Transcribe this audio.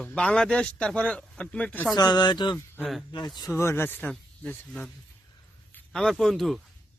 বাংলাদেশ, তারপরে তুমি একটু আসসালামু আলাইকুম। হ্যাঁ। শুভ রাস্তা। আমার বন্ধু।